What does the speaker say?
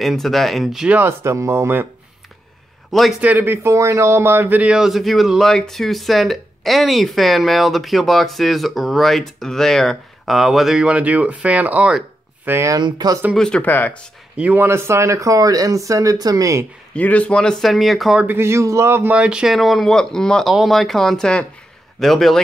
into that in just a moment. Like stated before in all my videos, if you would like to send any fan mail, the P.O. Box is right there. Whether you want to do fan art, fan custom booster packs, you want to sign a card and send it to me, you just want to send me a card because you love my channel and all my content, there'll be a link.